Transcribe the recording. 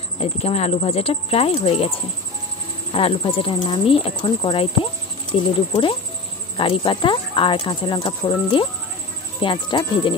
আর এদিকে আমার আলু ভাজাটা প্রায় হয়ে গেছে। আর আলু ভাজাটা নামিয়ে এখন কড়াইতে তেলের উপরে কারি পাতা আর কাঁচা লঙ্কা ফোড়ন দিয়ে পেঁয়াজটা ভেজে।